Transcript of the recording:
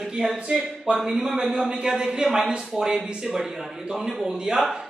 की हेल्प से, और मिनिमम वैल्यू हमने क्या देख लिया, -4ab से बड़ी आ रही है। तो हमने बोल दिया।